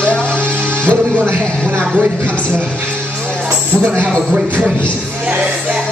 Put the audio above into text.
What are we going to have when our greater comes to us? We're going to have a great praise.